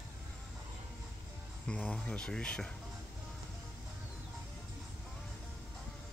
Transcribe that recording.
No, rzeczywiście.